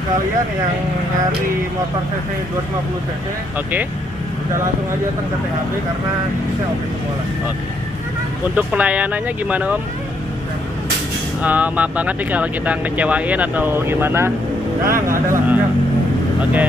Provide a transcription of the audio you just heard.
Kalian yang nyari motor cc 250 cc, Oke. Bisa langsung aja datang ke THB karena saya oke semua lah. Oke. Untuk pelayanannya gimana, Om? Maaf banget nih kalau kita ngecewain atau gimana. Nah, nggak ada lah. Oke.